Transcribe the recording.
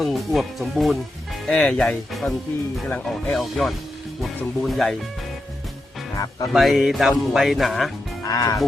ต้นอวบสมบูรณ์แอ้ใหญ่ต้นที่กำลังออกแอ้ออกยอดอวบสมบูรณ์ใหญ่ ครับก็คือ ใบดำใบหนา อ่า